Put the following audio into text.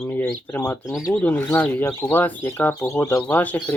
Я їх тримати не буду. Не знаю, як у вас, яка погода в ваших.